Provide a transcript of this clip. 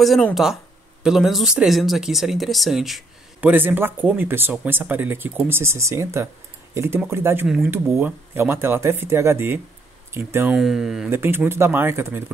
Coisa não, tá? Pelo menos uns 300 aqui seria interessante. Por exemplo, a Comi, pessoal, com esse aparelho aqui, Comi C60, ele tem uma qualidade muito boa. É uma tela TFT HD, então depende muito da marca também do